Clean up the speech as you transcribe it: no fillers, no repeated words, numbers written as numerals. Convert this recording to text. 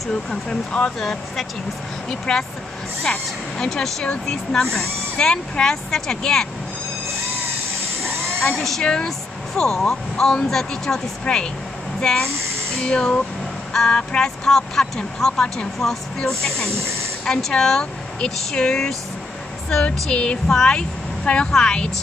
To confirm all the settings, you press set until shows this number. Then press set again until shows 4 on the digital display. Then you press power button for a few seconds until it shows 35 Fahrenheit.